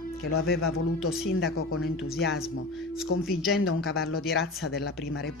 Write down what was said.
che lo aveva voluto sindaco con entusiasmo, sconfiggendo un cavallo di razza della Prima Repubblica.